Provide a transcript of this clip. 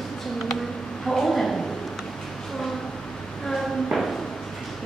How old are you?